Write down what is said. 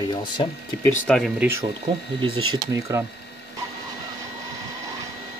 Теперь ставим решетку или защитный экран.